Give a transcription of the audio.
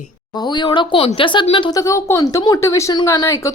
भाऊ एवढा कोणत्या सदम्यात होता का? कोणतं मोटिवेशन गाणं ऐकत?